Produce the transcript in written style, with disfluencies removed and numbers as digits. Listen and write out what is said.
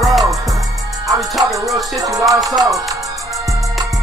Wrong. I be talking real shit, you lying songs.